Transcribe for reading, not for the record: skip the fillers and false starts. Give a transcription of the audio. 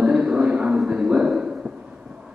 ذلك الراجل عامل إزاي؟ واقف.